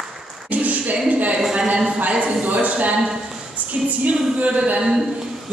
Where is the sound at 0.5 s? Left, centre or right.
Right.